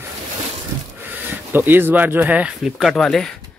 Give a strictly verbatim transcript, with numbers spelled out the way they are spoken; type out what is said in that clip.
तो इस बार जो है फ्लिपकार्ट वाले।